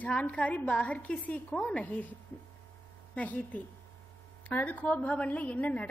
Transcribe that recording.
जानकारी बाहर किसी को नहीं थी. அதாவது கோபவனில் என்ன